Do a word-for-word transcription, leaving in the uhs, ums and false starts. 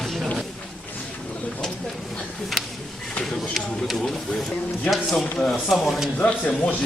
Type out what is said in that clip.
Як сам, е, самоорганізація може